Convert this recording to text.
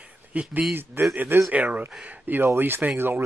In this era, you know, these things don't